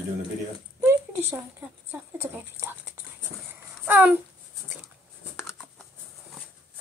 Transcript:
Doing a video? Just showing stuff. It's okay if you talk, it's fine.